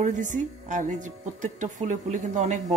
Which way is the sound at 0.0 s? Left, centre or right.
Right.